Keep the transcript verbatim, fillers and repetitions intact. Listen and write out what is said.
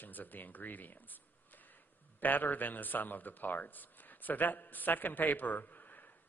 Of the ingredients. Better than the sum of the parts. So that second paper.